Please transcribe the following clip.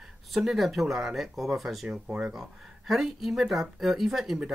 စနစ်တန်ဖြုတ်လာတာနဲ့ callback function ကိုခေါ်တဲ့ကောင်။ ဟဲဒီ emitter event emitter။